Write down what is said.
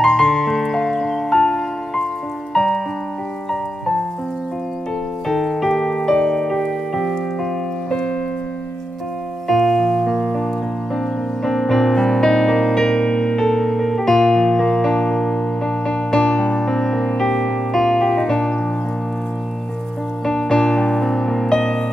(no speech)